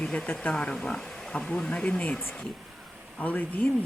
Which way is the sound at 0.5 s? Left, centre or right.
Centre.